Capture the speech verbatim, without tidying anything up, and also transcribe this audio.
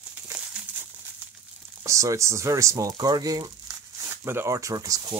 So it's a very small card game, but the artwork is quite.